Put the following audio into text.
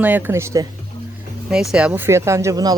Yakın işte. Neyse ya, bu fiyat anca bunu.